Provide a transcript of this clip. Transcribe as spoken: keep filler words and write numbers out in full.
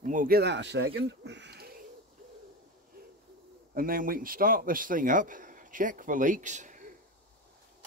And we'll give that a second. And then we can start this thing up, check for leaks.